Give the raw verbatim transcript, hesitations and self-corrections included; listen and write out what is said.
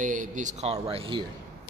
This car right here.